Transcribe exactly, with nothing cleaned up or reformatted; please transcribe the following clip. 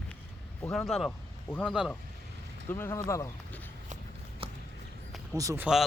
ওখানে দাঁড়াও, ওখানে দাঁড়াও, তুমি ওখানে দাঁড়াও। উঁচু।